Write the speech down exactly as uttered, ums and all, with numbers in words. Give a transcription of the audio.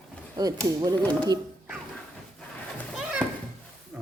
เอิ้นถือว่าหรือเอิ้นผิด.